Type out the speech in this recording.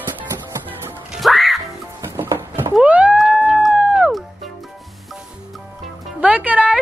Woo! Look at our